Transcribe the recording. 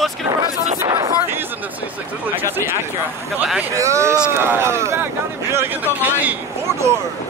Let's get a ride on the car. He's in the C6. I got the Acura. I got the Acura. This guy. You gotta get the Kitty 4-door.